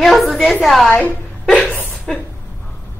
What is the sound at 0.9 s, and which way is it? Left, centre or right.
Speech, left.